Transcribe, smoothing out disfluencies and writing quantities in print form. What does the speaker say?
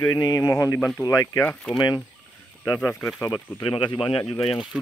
Ini mohon dibantu like ya, komen, dan subscribe sahabatku. Terima kasih banyak juga yang sudah.